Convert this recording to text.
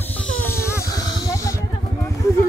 मुझे।